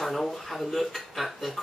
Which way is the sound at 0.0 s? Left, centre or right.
Centre.